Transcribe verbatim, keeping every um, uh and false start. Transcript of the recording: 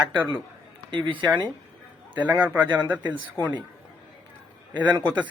యాక్టర్లు. ఈ విషయాన్ని తెలంగాణ ప్రజలందరూ తెలుసుకోండి. ఏదైనా కొత్త.